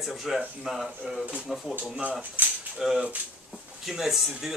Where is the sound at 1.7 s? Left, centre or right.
Right.